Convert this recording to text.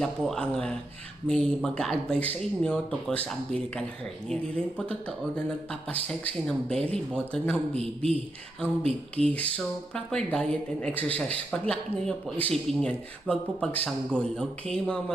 Po ang may mag-a-advise sa inyo tungkol sa umbilical hernia. Hindi rin po totoo na nagpapasexy ng belly button ng baby ang big kiss. So, proper diet and exercise. Paglaki niyo po, isipin yan. Huwag po pagsanggol. Okay, mama?